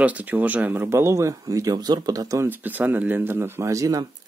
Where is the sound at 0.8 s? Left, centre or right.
Right.